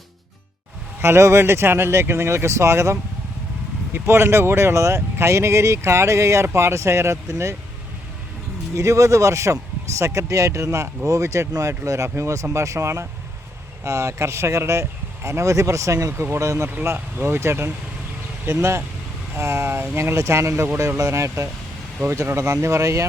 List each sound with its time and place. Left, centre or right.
1.0 s speech: right
8.7 s speech: right
17.2 s speech: right
20.0 s speech: right